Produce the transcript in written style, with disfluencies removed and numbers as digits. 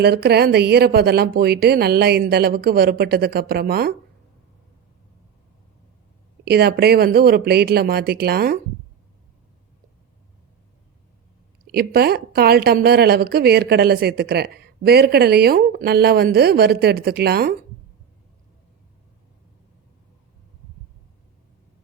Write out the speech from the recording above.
இருக்கிற அந்த ஈரப்பதெல்லாம் போயிட்டு நல்லா இந்த அளவுக்கு வறுப்பட்டதுக்கப்புறமா இதை அப்படியே வந்து ஒரு பிளேட்டில் மாற்றிக்கலாம். இப்போ 1/4 டம்ளர் அளவுக்கு வேர்க்கடலை சேர்த்துக்கிறேன். வேர்க்கடலையும் நல்லா வந்து வறுத்து எடுத்துக்கலாம்.